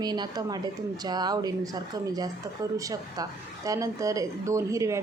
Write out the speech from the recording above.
तुम्ही ना टमाटे तुमच्या आवडीनुसार कमी जास्त करू शकता. त्यानंतर 2 हिरव्या.